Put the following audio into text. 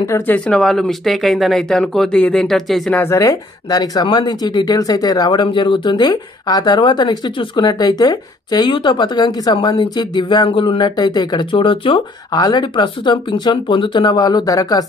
Enter చేసిన వాళ్ళు mistake అయిందని అయితే అనుకోద్దు. ఏది ఎంటర్ చేసినా సరే దానికి సంబంధించి డీటెయిల్స్ అయితే రావడం జరుగుతుంది. ఆ తర్వాత నెక్స్ట్ చూసుకున్నట్టయితే చేయూత పథకానికి సంబంధించి దివ్యాంగులు ఉన్నట్టయితే ఇక్కడ చూడొచ్చు. ఆల్రెడీ ప్రస్తుతం పింఛన్ పొందుతున్న వాళ్ళు దరఖాస్తు.